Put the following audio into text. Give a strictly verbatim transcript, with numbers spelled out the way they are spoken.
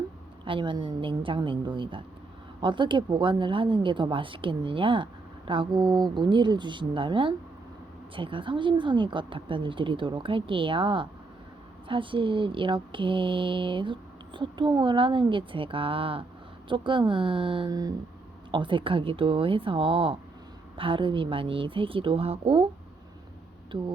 아니면은 냉장 냉동이든 어떻게 보관을 하는 게 더 맛있겠느냐 라고 문의를 주신다면 제가 성심성의껏 답변을 드리도록 할게요. 사실 이렇게 소, 소통을 하는 게 제가 조금은 어색하기도 해서 발음이 많이 새기도 하고 또.